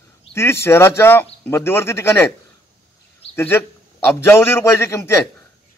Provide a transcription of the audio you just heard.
ती शहराच्या मध्यवर्ती ठिकाणी आहेत, त्याचे अब्जावधी रुपयाची किमती आहेत.